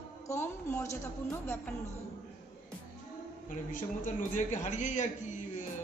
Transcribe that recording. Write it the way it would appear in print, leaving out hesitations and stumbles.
কম মর্যাদাপূর্ণ ব্যাপার নয়। মানে বিষমতা নদিয়াকে হারিয়েই আর কি।